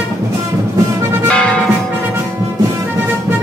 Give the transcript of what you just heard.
(no speech)